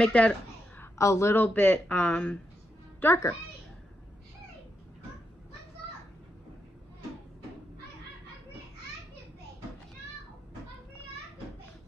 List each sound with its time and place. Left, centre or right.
0.0 s a woman's voice: centre
0.9 s speech: left
1.4 s speech: left
3.0 s a woman's voice: left